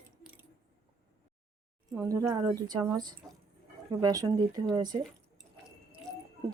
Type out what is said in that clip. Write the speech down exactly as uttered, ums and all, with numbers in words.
বন্ধুরা, আরও দু চামচ বেসন দিতে হয়েছে।